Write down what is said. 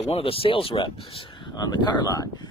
One of the sales reps on the car lot.